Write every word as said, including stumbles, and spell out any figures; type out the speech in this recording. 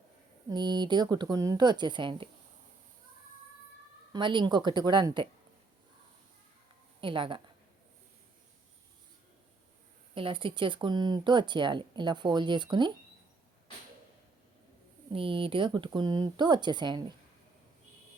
నీట్గా కుట్టుకుంటూ వచ్చేసేయండి. మళ్ళీ ఇంకొకటి కూడా అంతే, ఇలాగా ఇలా స్టిచ్ చేసుకుంటూ వచ్చేయాలి. ఇలా ఫోల్డ్ చేసుకుని నీట్గా కుట్టుకుంటూ వచ్చేసేయండి.